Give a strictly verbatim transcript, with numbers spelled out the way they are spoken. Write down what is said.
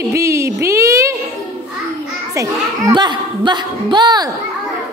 B B. Say B B ball.